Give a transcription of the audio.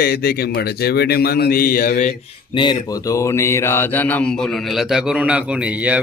చేతికి మడిచెవిడి మందియవే నేర్పుతో నీ రాజనంబులు నిలత గురునకు నీయవే.